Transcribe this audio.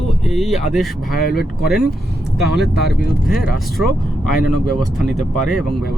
এই আদেশ ভায়োলেট করেন, তাহলে তার বিরুদ্ধে রাষ্ট্র আইনানুগ ব্যবস্থা নিতে পারে এবং।